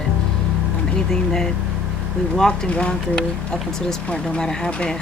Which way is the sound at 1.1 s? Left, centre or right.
Centre.